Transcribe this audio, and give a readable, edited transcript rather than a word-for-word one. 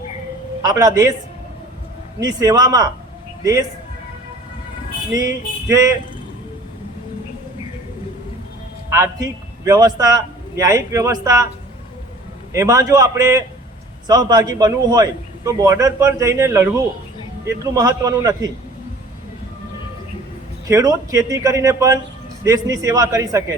આપણા દેશની સેવામાં, દેશની જે આર્થિક વ્યવસ્થા, ન્યાયિક વ્યવસ્થા, એમાં જો આપણે સહભાગી બનવું હોય તો બોર્ડર પર જઈને લડવું એટલું મહત્ત્વનું નથી. ખેડૂત ખેતી કરીને પણ દેશની સેવા કરી શકે.